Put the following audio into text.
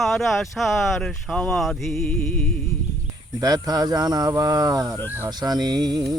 আশার সমাধি। ব্যথা জানাবার ভাষা নেই।